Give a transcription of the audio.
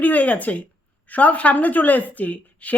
হয়ে গেছে, সব সামনে চলে এসছে।